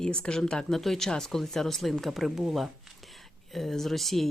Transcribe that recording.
І, скажімо так, на той час, коли ця рослинка прибула з Росії.